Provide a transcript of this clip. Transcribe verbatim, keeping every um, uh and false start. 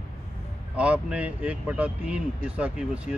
आपने एक बटा तीन हिस्सा की वसीयत।